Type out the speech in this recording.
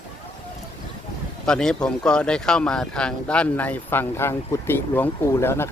ตอนนี้ผมก็ได้เข้ามาทางด้านในฝั่งทางกุฏิหลวงปู่แล้วนะ